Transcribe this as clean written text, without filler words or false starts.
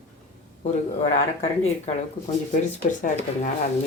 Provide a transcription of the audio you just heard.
ஒரு அரை கரண்டி இருக்க அளவுக்கு கொஞ்சம் பெருசு பெருசாக இருக்கிறதுனால அது மாதிரி.